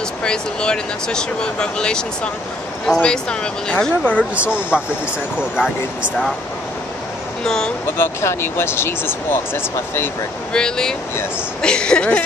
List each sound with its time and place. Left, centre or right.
0.2 s speech: centre
4.4 s speech: centre
7.4 s speech: centre
8.0 s speech: left
10.5 s speech: centre